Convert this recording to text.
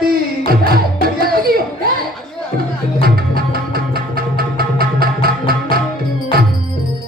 ஐயோ, டேய்.